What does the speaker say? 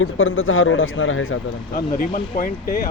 कुठपर्यंतचा हा रोड असणार आहे साधारण? हा नरिमन पॉईंट ते.